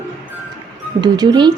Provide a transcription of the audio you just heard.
দুজনেই।